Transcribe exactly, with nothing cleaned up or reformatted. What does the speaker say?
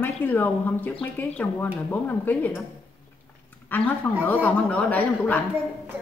Mấy kilo hôm trước mấy ký trong quên rồi, bốn năm ký gì đó. Ăn hết phân nửa còn phân nửa để trong tủ lạnh.